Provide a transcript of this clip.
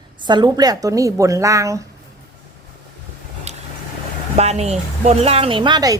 สรุปแล้วตัวนี้บนล่าง บานี้บนล่างนี่มาได้